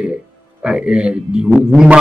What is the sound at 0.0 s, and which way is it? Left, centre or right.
A man's voice, right.